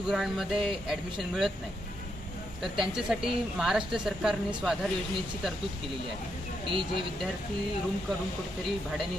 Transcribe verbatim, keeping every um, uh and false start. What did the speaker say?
गृहांमध्ये admission मिळत नाही, तर त्यांच्यासाठी महाराष्ट्र सरकारने स्वाधार योजनेची तरतूद केलेली आहे की जे विद्यार्थी रूम करून कुठेतरी भाड्याने.